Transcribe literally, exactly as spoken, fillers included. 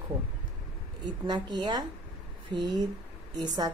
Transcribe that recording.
देखो इतना किया, फिर ऐसा।